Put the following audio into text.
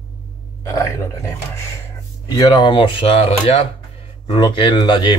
Ahí lo tenemos. Y ahora vamos a rallar lo que es la yema.